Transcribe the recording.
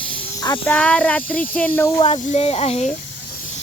आता रात्रीचे 9 वाजले आहे.